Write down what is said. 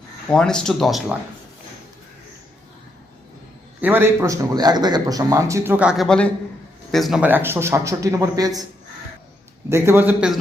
1:10 লাখ। এবার এই প্রশ্নগুলো এক দাগের প্রশ্ন, মানচিত্র কাকে বলে? পেজ নম্বর 167 নম্বর পেজ দেখতে পাচ্ছ। পেজ।